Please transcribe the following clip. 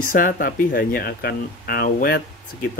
Bisa, tapi hanya akan awet sekitar